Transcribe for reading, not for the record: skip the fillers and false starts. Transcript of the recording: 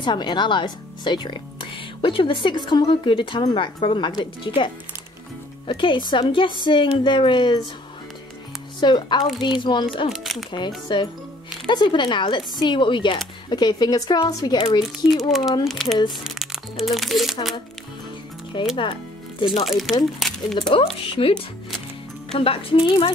Gudetama in our lives. So true. Which of the 6 Comical Gudetama rubber magnet did you get? Okay, so I'm guessing there is... So out of these ones... Oh, okay, so let's open it now. Let's see what we get. Okay, fingers crossed we get a really cute one, because I love Gudetama. Okay, that did not open in the... Oh, schmoot! Come back to me, my